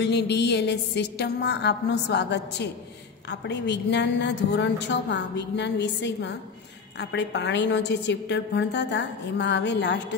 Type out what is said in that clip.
ની ડીએલએસ સિસ્ટમમાં આપનું સ્વાગત છે. આપણે વિજ્ઞાનના ધોરણ 6માં વિજ્ઞાન વિષયમાં આપણે પાણીનો જે ચેપ્ટર ભણતા હતા, એમાં હવે લાસ્ટ.